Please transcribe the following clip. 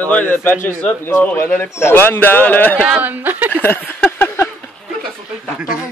Besoin de patcher ça, puis let's go, on va aller à l'hôpital. One down, là.